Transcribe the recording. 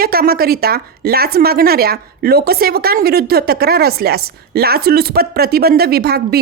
कामाकरिता लाच मागणाऱ्या लोकसेवकांविरुद्ध तक्रार असल्यास लाचलुचपत प्रतिबंध विभाग.